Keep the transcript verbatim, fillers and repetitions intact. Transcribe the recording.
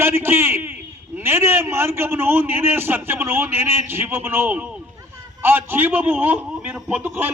దానికి నేనే మార్గమును, నేనే సత్యమును, నేనే జీవమును. ఆ జీవము మీరు పొందుకోవాలి.